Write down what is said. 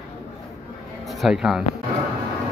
to take home.